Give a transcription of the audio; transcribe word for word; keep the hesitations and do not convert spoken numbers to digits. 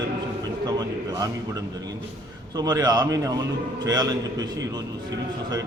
Reservation పెంచుతామని చెప్పి హామీ ఇవ్వడం జరిగింది. సో మరి ఆ హామీని అమలు చేయాలని చెప్పేసి ఈరోజు సివిల్ సొసైటీ.